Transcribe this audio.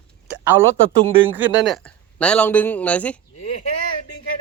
เอารถตะตุงดึงขึ้นนะเนี่ย ไหนลองดึงหน่อยสิ เย้ดึงแค่